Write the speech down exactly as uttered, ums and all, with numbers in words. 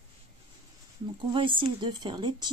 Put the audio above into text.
Donc on va essayer de faire les petits.